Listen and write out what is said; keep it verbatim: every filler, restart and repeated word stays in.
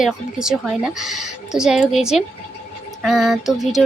এরকম কিছু হয় না। তো যাই হোক, এই যে তো ভিডিও।